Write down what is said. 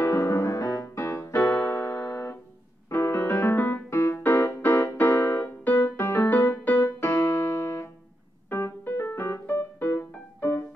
(no speech)